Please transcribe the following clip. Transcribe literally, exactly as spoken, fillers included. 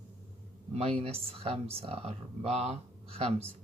minus خمسة أربعة خمسة.